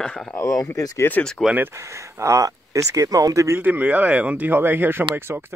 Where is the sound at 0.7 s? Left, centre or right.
Left.